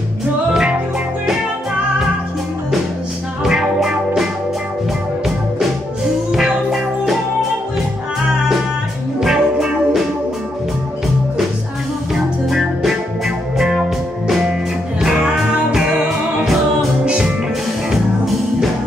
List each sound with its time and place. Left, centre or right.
0.5 s music: centre
3.4 s music: centre
6.3 s music: centre
9.2 s music: centre
12.1 s music: centre
17.0 s music: centre